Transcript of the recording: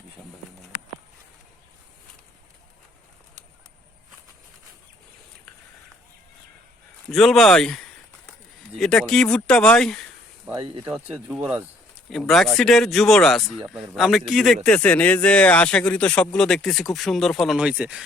জুয়েল ভাই, এটা কি ভুট্টা ভাই? ভাই এটা হচ্ছে যুবরাজ, ব্র্যাকসিডের যুবরাজ। আপনি কি দেখতেছেন? এই যে আশা করি তো সবগুলো দেখতেছি খুব সুন্দর ফলন হয়েছে।